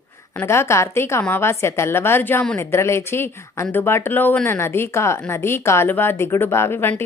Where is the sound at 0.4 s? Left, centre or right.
Left.